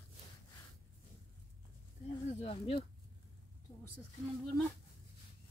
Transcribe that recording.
بیو. تو بسس کنم بورما.